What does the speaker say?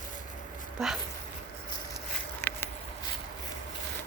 ไป